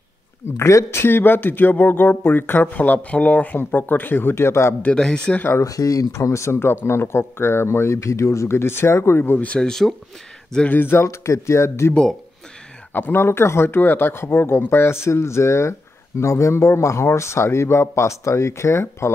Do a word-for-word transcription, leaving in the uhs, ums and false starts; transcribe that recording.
Grade three বা তৃতীয় বৰ্গৰ পৰীক্ষাৰ ফলাফলৰ সম্পৰ্কত শেহতীয়া এটা আপডেট আহিছে আৰু সেই ইনফৰ্মেশ্যনটো আপোনালোকক মই এই ভিডিঅ'ৰ যোগেদি শ্বেয়াৰ কৰিব বিচাৰিছোঁ যে ৰিজাল্ট কেতিয়া দিব। আপোনালোকে হয়তো এটা খবৰ গম পাই আছিল যে নৱেম্বৰ মাহৰ চাৰি বা পাঁচ তাৰিখে ফলা।